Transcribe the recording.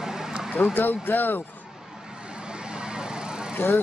Go, go, go. Go.